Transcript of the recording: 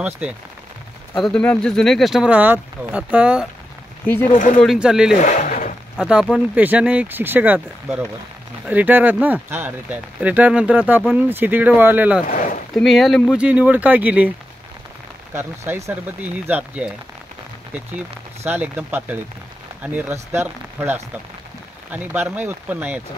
नमस्ते. आता तुम्ही आमचे जुने कस्टमर आहात. हो. आता ही जी रोपं लोडिंग चाललेली आहे, आता आपण पेशाने एक शिक्षक आहात. बरोबर. रिटायर आहात ना? हां, रिटायर. रिटायर नंतर आता आपण शेतीकडे वळालेला आहात. तुम्ही ह्या लिंबूची निवड काय केली? कारण साई सरबती ही जात जी आहे त्याची साल एकदम पातळ येते आणि रसदार फळं असतात आणि बारमाही उत्पन्न आहे याचं.